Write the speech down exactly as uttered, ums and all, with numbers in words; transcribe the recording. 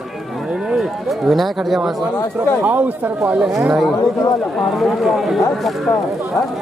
विनायक हट जा वहाँ से। हाँ उस तरफ वाले हैं। नहीं।